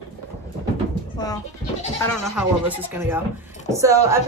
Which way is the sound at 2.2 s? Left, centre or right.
Centre.